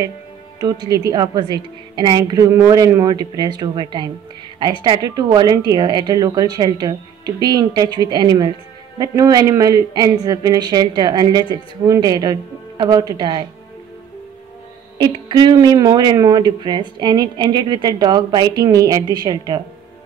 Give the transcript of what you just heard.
Totally the opposite, and I grew more and more depressed over time. I started to volunteer at a local shelter to be in touch with animals, but no animal ends up in a shelter unless it's wounded or about to die. It grew me more and more depressed, and it ended with a dog biting me at the shelter.